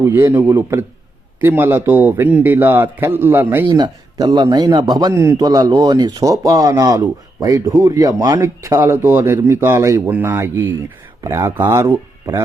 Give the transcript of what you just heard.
ఏనుగులు ప్రతిమలతో వెండిలా తెల్లనైన భవంతులలోని సోపానాలు వైఢూర్య మాణిక్యాలతో నిర్మితాలై ఉన్నాయి.